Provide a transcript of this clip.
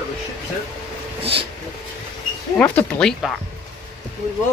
I'll have to bleep that.